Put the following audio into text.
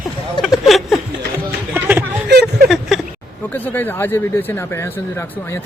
Okay, so guys, આ જે video છે ને આપણે અહીંયા સુધી રાખશું. અહીંયા.